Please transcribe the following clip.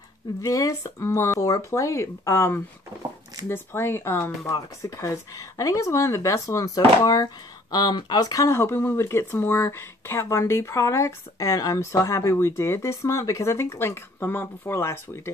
This month for play, this play box, because I think it's one of the best ones so far. I was kind of hoping we would get some more Kat Von D products, and I'm so happy we did this month, because I think like the month before last we did.